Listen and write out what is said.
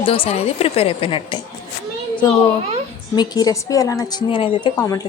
దోశ అనేది ప్రిపేర్ అయిపోయినట్టే. సో మీకు ఈ రెసిపీ ఎలా నచ్చింది అనేది అయితే కామెంట్లో.